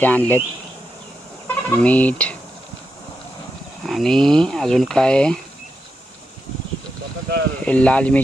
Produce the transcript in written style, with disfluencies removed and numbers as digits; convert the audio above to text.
आणलेत मीठ आणि अजून काय आहे? लाल मिरची.